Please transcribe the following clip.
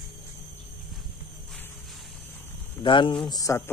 Dan satu.